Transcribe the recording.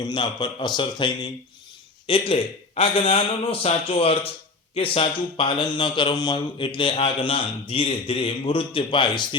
એમના પર અસર થઈ નહીં. એટલે આ જ્ઞાનનો સાચો અર્થ કે સાચું પાલન ન કરવામાં આવ્યું, એટલે આ જ્ઞાન ધીરે ધીરે મૃત્યુપાય સ્થિતિ.